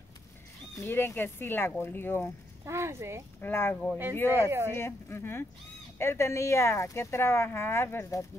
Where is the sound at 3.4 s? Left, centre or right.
Left.